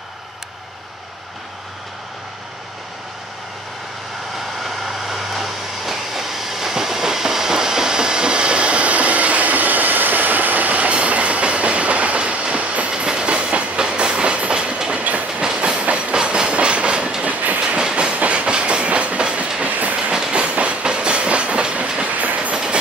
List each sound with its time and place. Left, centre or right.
4.6 s vehicle: centre; by 12.9 s right
12.9 s train: right
17.2 s train: right
17.6 s train: right
19.6 s train: right
20.0 s train: right
22.1 s train: right